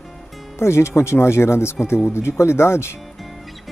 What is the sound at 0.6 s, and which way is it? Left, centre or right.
Speech, left.